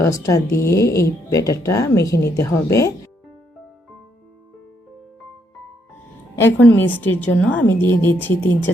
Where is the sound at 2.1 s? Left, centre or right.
Left.